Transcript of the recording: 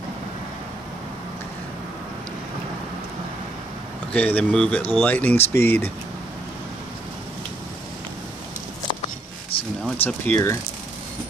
Okay, they move at lightning speed. So now it's up here.